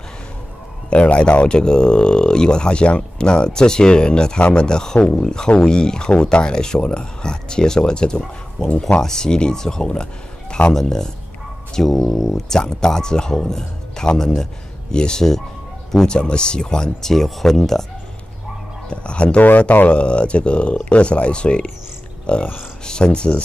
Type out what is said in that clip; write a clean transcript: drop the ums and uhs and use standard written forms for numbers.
而来到这个异国他乡。那这些人呢，他们的后裔后代来说呢，接受了这种文化洗礼之后呢，他们呢就长大之后呢，他们呢也是不怎么喜欢结婚的。很多到了这个20来岁，甚至。